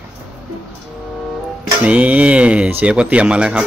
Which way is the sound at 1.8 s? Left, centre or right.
Right.